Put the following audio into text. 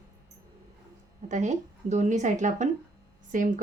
आता हे दोन्ही साईडला आपण सेम.